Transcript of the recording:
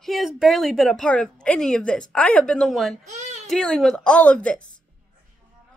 He has barely been a part of any of this. I have been the one dealing with all of this.